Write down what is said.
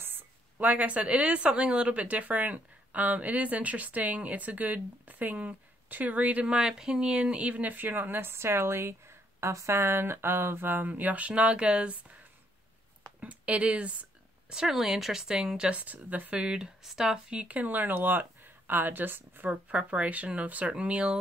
Like I said, it is something a little bit different. It is interesting. It's a good thing to read, in my opinion, even if you're not necessarily a fan of Yoshinaga's. It is certainly interesting, just the food stuff. You can learn a lot just for preparation of certain meals.